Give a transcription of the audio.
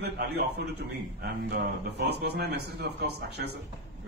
That Ali offered it to me, and the first person I messaged is, of course, Akshay sir.